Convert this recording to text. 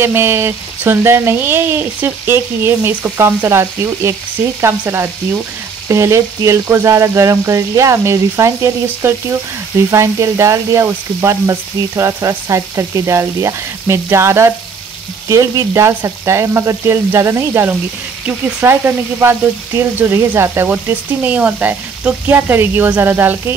मैं सुंदर नहीं है, ये सिर्फ एक ही है, मैं इसको काम चलाती हूँ, एक से ही काम चलाती हूँ। पहले तेल को ज़्यादा गर्म कर लिया, मैं रिफाइंड तेल यूज़ करती हूँ, रिफाइंड तेल डाल दिया। उसके बाद मछली थोड़ा थोड़ा साइड करके डाल दिया। मैं ज़्यादा तेल भी डाल सकता है, मगर तेल ज़्यादा नहीं डालूंगी, क्योंकि फ्राई करने के बाद जो तेल जो रह जाता है वो टेस्टी नहीं होता है, तो क्या करेगी वो ज़्यादा डाल के।